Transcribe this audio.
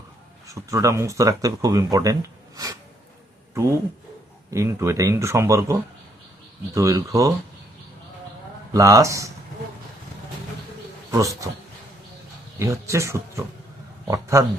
সূত্রটা মুখস্থ রাখতে হবে, খুব ইম্পর্টেন্ট। 2 ইন্টু, এটা ইন্টু সম্পর্ক, দৈর্ঘ্য প্লাস প্রস্থ, এই হচ্ছে সূত্র। অর্থাৎ।